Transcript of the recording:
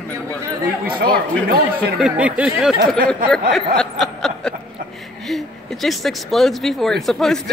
We saw it. We know cinnamon works. It just explodes before it's supposed to.